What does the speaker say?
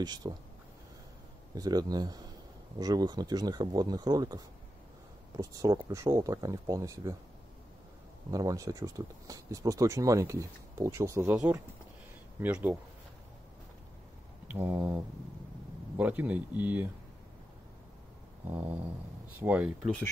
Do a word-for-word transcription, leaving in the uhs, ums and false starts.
Количество изрядное живых натяжных обводных роликов. Просто срок пришел, а так они вполне себе нормально себя чувствуют. Здесь просто очень маленький получился зазор между э, буратиной и э, сваей. Плюс еще